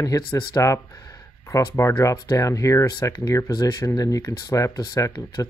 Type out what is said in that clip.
Hits this stop, crossbar drops down here, second gear position, then you can slap to second to